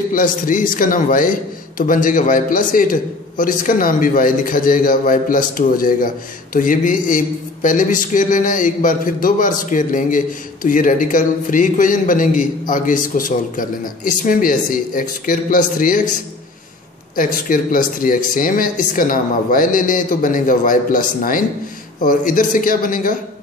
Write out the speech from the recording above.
Plus 3, इसका नाम y तो बन जाएगा y plus 8 और इसका नाम भी y लिखा जाएगा, y plus 2 हो जाएगा। तो ये भी एक पहले भी स्क्वायर लेना है, एक बार फिर दो बार स्क्वायर लेंगे तो ये radical free equation बनेगी। आगे इसको सॉल्व कर लेना। इसमें भी ऐसे ही x square plus 3x, x square plus 3x same है, इसका नाम आप y ले लें तो बनेगा y plus 9 और इधर से क्या बनेगा?